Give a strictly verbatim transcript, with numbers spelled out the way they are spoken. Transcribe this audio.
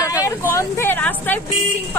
গন্ধে রাস্তায় ব্লিচিং।